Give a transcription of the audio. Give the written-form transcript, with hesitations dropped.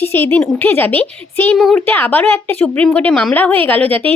সেই দিন উঠে যাবে, সেই মুহূর্তে আবারও একটা সুপ্রিম কোর্টে মামলা হয়ে গেল যাতে।